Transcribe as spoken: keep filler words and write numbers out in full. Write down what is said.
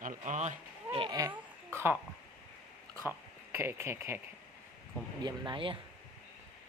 អត់អស់អេអេខកខកខេខេខេកុំបៀមដៃ។